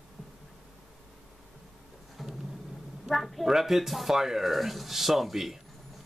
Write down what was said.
Rapid Fire Zombie.